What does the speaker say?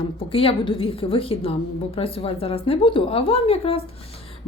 Поки я буду вихідна, бо працювати зараз не буду, а вам якраз.